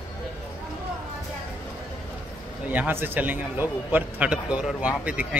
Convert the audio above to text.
तो यहाँ से चलेंगे हम लोग ऊपर थर्ड फ्लोर और वहाँ पे दिखाएंगे।